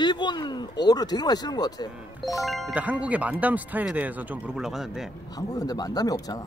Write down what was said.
일본어를 되게 많이 쓰는 것 같아. 일단 한국의 만담 스타일에 대해서 좀 물어보려고 하는데. 한국에 근데 만담이 없잖아.